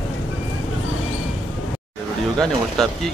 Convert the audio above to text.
ویډیوګانې خو سټاپ کېږي.